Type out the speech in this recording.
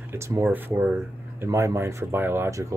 It's more for, in my mind, for biological.